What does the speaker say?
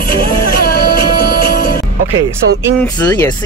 OK，so 音质也是。